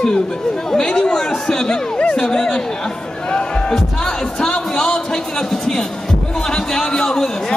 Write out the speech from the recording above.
2, but maybe we're at a 7, 7.5. It's time we all take it up to 10. We're going to have to have y'all with us.